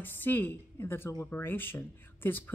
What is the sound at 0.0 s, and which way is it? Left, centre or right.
A woman's voice, left.